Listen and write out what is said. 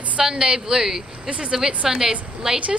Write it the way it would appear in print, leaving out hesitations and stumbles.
Sunday Blue. This is the Whitsundays latest.